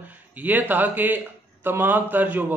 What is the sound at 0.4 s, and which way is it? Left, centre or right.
Speech, right.